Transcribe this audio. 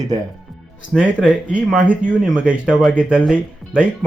ಇದೆ. ಸ್ನೇಹಿತರೆ, ಈ ಮಾಹಿತಿಯು ನಿಮಗೆ ಇಷ್ಟವಾಗಿದ್ದಲ್ಲಿ ಲೈಕ್.